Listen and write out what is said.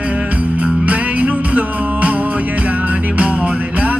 Me inundó y el ánimo de la